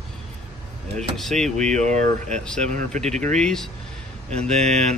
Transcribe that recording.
As you can see, we are at 750 degrees, and then